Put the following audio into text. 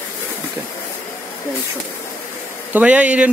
ওকে, তো ভাইয়া এই।